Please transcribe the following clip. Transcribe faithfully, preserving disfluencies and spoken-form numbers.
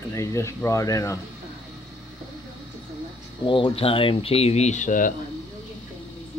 And they just brought in a old-time T V set.